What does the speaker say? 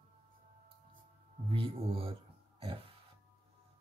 V over F.